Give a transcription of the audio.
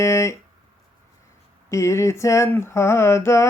Bir tenhada.